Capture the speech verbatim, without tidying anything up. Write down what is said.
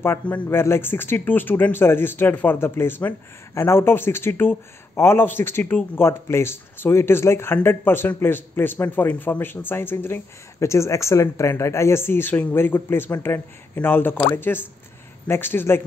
Department, where like sixty-two students are registered for the placement, and out of sixty-two, all of sixty-two got placed. So it is like hundred percent place, placement for information science engineering, which is excellent trend, right? I S C is showing very good placement trend in all the colleges. Next is like